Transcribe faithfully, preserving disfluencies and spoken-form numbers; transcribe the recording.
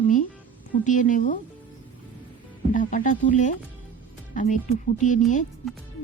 আমি ফুটিয়ে নেব। ঢাকাটা তুলে আমি একটু ফুটিয়ে নিয়ে।